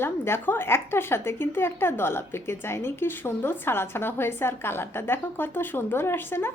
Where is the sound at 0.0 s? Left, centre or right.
Left.